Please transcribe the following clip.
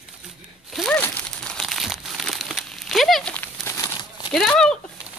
Come on. Get it. Get out.